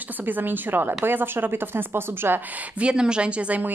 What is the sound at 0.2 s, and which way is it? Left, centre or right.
Speech, right.